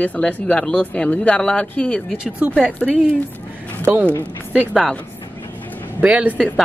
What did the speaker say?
This unless you got a little family. If you got a lot of kids, get you 2 packs of these. Boom, $6. Barely $6.